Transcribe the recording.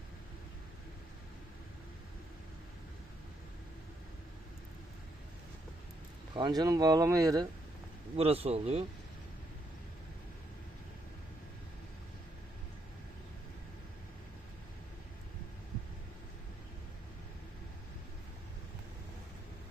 Kancanın bağlama yeri burası oluyor.